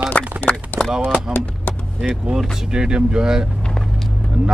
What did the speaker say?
इसके अलावा हम एक और स्टेडियम जो है।